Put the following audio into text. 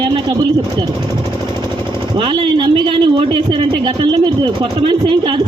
అన్న కబుర్లు చెప్తారు. వాళ్ళని నమ్మి కానీ ఓటేశారంటే గతంలో మీరు కొత్త మనిషి ఏం కాదు.